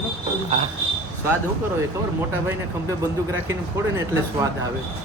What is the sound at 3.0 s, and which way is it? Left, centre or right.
Speech, centre.